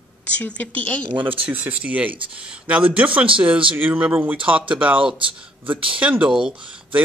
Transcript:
258. 1 of 258. Now the difference is, you remember when we talked about the Kindle, they